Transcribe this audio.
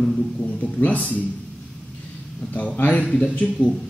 Mendukung populasi atau air tidak cukup.